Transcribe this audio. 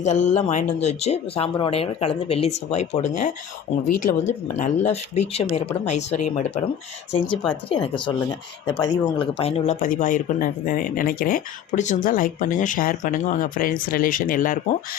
இதெல்லாம் வாங்கிட்டு வந்து வச்சு சாம்பிராணியோட கலந்து வெள்ளி செவ்வாய் போடுங்க. உங்கள் வீட்டில் வந்து நல்ல சுபீட்சம் ஏற்படும், ஐஸ்வர்யம் ஏற்படும். செஞ்சு பார்த்துட்டு எனக்கு சொல்லுங்கள். இந்த பதிவு உங்களுக்கு பயனுள்ள பதிவாக இருக்கும்னு நான் நினைக்கிறேன். பிடிச்சிருந்தால் லைக் பண்ணுங்கள், ஷேர் பண்ணுங்கள். உங்கள் ஃப்ரெண்ட்ஸ், ரிலேஷன் எல்லாருக்கும்.